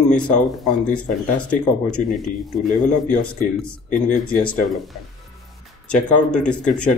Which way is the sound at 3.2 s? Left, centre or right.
Centre.